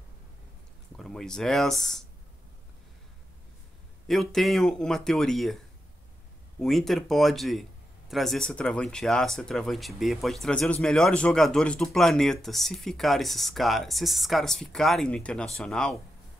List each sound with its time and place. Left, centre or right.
0.9 s speech: centre
4.1 s speech: centre
6.6 s speech: centre